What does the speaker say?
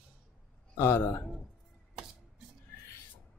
არა.